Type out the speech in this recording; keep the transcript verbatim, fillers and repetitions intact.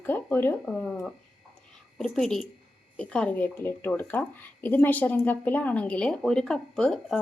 ഒരു ഒരു പിടി കറിവേപ്പില ഇട്ട് കൊടുക്കാം. ഇത് മെഷറിംഗ് കപ്പിലാണെങ്കിൽ ഒരു കപ്പ്.